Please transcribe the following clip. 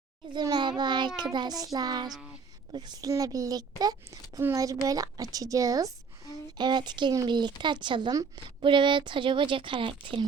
Herkese merhaba arkadaşlar. Bugün sizinle birlikte bunları böyle açacağız. Evet, gelin birlikte açalım. Buraya Toca Boca karakterimiz.